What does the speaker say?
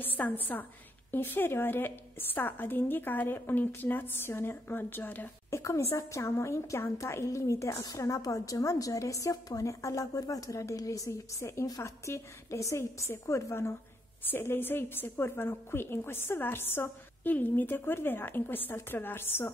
Distanza inferiore sta ad indicare un'inclinazione maggiore. E come sappiamo, in pianta il limite a franapoggio maggiore si oppone alla curvatura delle isoipse. Infatti le isoipse curvano. Se le isoipse curvano qui in questo verso, il limite curverà in quest'altro verso.